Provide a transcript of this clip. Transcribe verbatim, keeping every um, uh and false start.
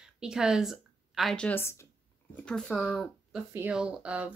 because I just prefer the feel of